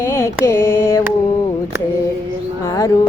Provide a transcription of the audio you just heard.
કેવું છે મારું.